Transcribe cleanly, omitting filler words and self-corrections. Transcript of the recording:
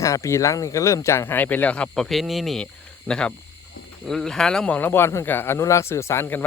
5 ปีหลังนี่ก็เริ่มจางหายไปแล้วครับ ประเพณีนี้นะครับ หาลางหม่องลางบ่อนเพิ่นก็อนุรักษ์สืบสานกัน